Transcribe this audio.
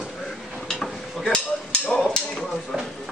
Okay. Oh.